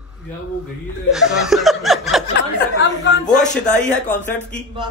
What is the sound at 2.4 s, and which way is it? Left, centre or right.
Speech, left.